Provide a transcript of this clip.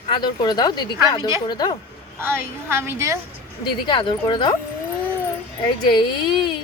আদর করে দাও দিদিকে, আদর করে দাও। হামিদে। দিদিকে আদর করে দাও। এই যে।